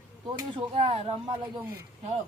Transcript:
તો છોકરા રમવા લઈ જાઉં હું. હેલો.